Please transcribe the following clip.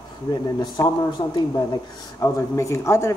written in the summer or something, but like I was like making other